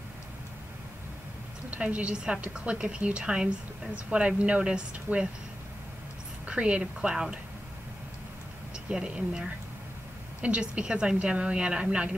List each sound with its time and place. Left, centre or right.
1.7 s a woman's voice: right
6.4 s a woman's voice: centre
8.9 s a woman's voice: centre